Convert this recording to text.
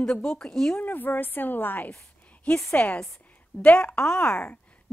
In the book Universe and Life, he says, there are